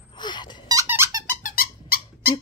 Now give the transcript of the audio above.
What? You